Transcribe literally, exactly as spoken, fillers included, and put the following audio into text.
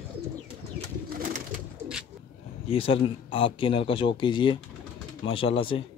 ये सर आग के नर का शौक कीजिए माशाल्लाह से।